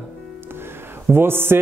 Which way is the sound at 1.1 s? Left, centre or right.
Right.